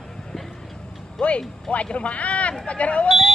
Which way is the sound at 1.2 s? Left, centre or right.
Left.